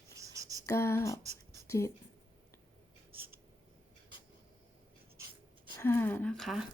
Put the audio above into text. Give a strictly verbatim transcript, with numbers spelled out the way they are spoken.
เก้า เจ็ด ห้า นะคะ